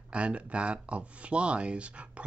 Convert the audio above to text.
and that of flies.